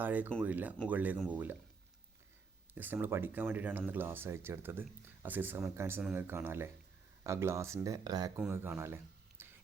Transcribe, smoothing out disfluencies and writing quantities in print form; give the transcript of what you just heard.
താഴേക്കും പോയില്ല, മുകളിലേക്കും പോവില്ല. ജസ്റ്റ് നമ്മൾ പഠിക്കാൻ വേണ്ടിയിട്ടാണ് അന്ന് ഗ്ലാസ് അയച്ചെടുത്തത്. ആ സിസർ മെക്കാനിസം നിങ്ങൾക്ക് കാണാമല്ലേ? ആ ഗ്ലാസിന്റെ റാക്കും നിങ്ങൾക്ക് കാണാമല്ലേ?